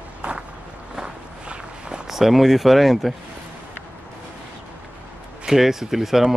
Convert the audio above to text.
Se ve muy diferente que si utilizáramos